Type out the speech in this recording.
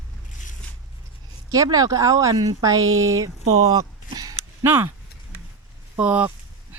เก็บแล้วก็เอาอันไปปอกเนาะปอก